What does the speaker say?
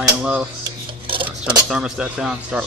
High and low. Let's turn the thermostat down, start